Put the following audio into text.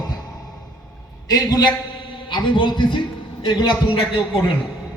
এইগুলা আমি বলতেছি, এগুলা তোমরা কেউ করে না।